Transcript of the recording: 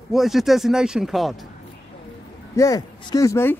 What is your designation card? Yeah, excuse me.